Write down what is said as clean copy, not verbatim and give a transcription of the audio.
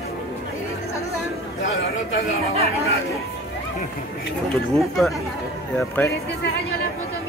Photo de groupe et après.